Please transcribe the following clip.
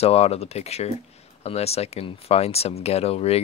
out of the picture unless I can find some ghetto rig.